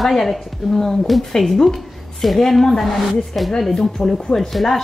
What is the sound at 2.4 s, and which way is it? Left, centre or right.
A woman's voice, centre.